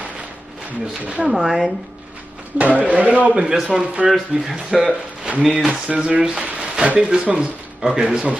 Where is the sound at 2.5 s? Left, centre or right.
Right.